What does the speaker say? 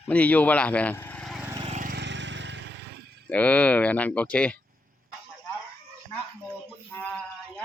มันสิอยู่บ่ล่ะแบบนั้น เออ แบบนั้นโอเค นะโมพุทธายะ